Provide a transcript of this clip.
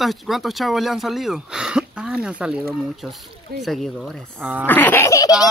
¿Cuántos chavos le han salido? Ah, me han salido muchos seguidores. Ah.